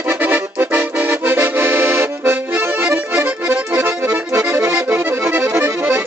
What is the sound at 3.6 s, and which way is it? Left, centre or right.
Accordion, right.